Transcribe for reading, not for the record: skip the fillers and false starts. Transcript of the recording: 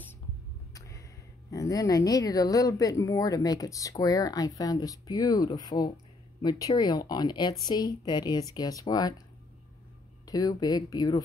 And then I needed a little bit more to make it square. I found this beautiful material on Etsy that is, guess what? Two big, beautiful.